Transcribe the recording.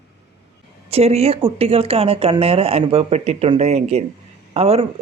ചെറിയ കുട്ടികൾക്കാണ് കണ്ണേറ് അനുഭവപ്പെട്ടിട്ടുണ്ട് എങ്കിൽ അവർ.